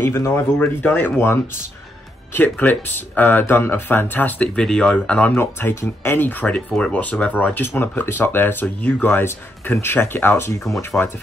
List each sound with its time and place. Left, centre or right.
0.4 s speech: left
4.6 s speech: centre
5.3 s speech: left